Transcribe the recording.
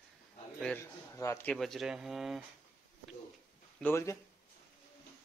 फिर रात के बज रहे हैं 2 बज गए।